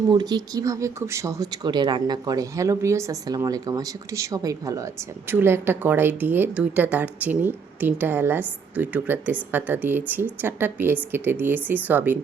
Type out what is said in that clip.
মুরগি কিভাবে খুব সহজ করে রান্না করে। হ্যালো ব্রিয়স, আসসালামু আলাইকুম। আশা করি সবাই ভালো আছেন। চুলা একটা কড়াই দিয়ে 2টা দারচিনি, 3টা এলাচ, 2 টুকরা তেজপাতা দিয়েছি, 4টা পেঁয়াজ কেটে দিয়েছি, সয়াবিন।